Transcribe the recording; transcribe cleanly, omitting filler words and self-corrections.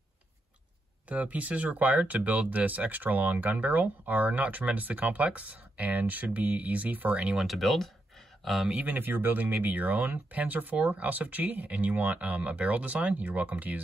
The pieces required to build this extra long gun barrel are not tremendously complex and should be easy for anyone to build. Even if you're building maybe your own Panzer IV Ausf G and you want a barrel design, you're welcome to use